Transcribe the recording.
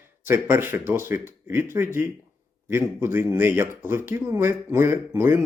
Цей перший досвід відповіді, він буде не як легкий млин.